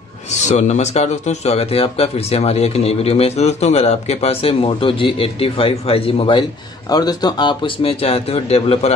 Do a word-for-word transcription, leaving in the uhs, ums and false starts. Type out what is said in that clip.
सो, नमस्कार दोस्तों, स्वागत है आपका फिर से हमारी एक नई वीडियो में। तो दोस्तों अगर आपके पास है Moto G eighty five five G mobile और दोस्तों आप उसमें चाहते हो डेवलपर।